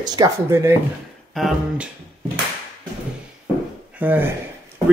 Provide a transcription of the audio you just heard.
Scaffolding in and